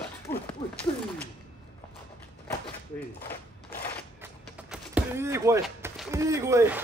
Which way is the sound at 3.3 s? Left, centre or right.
Left.